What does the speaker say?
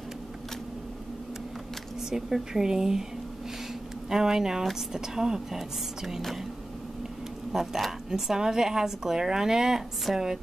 Super pretty. Oh, I know, it's the top that's doing it. Love that. And some of it has glitter on it, so